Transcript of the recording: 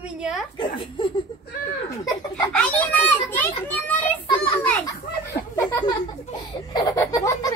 Меня? Алина, здесь не нарисовалась.